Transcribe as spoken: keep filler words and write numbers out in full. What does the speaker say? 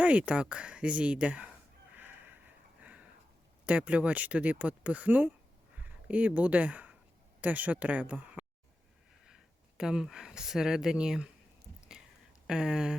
Та і так зійде. Утеплювач туди подпихну, і буде те, що треба. Там всередині е,